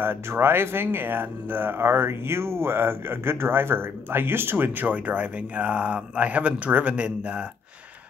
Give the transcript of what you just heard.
Driving, and are you a good driver? I used to enjoy driving. I haven't driven in